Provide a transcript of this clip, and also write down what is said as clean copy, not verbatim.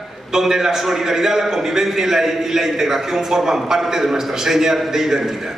Donde la solidaridad, la convivencia y la integración forman parte de nuestra seña de identidad.